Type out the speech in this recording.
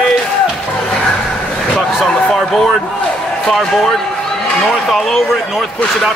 Puck's on the far board. Far board. North all over it. North push it out.